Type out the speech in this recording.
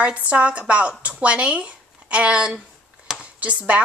Cardstock, about 20, and just